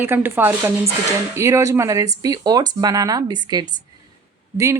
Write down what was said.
Welcome to Farooq Anjum's kitchen. ఈరోజు మన recipe oats banana biscuits. దీని